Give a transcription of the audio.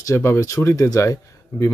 যেভাবে ছুটিতে যায়।